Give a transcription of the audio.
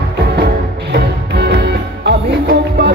A mi compa.